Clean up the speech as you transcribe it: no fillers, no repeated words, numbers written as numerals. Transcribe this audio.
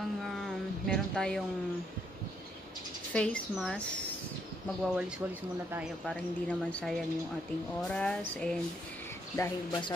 Meron tayong face mask. Magwawalis-walis muna tayo para hindi naman sayang yung ating oras, and dahil basa.